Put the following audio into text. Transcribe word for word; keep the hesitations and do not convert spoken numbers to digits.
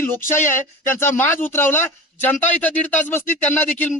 लोकशाही आहे, त्यांचा माज उतरवला. जनता इथं दीड तास बसली, त्यांना देखील.